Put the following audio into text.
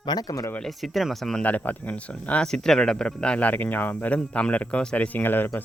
வணக்கம் உறவுகளே. சித்திரை மாதம் வந்தாலே பார்த்தீங்கன்னு சொன்னால் சித்திரை வருட பிறப்பு தான் எல்லாருக்கும் ஞாபகம் வரும். தமிழருக்கோ சரி சிங்களவருக்கோ.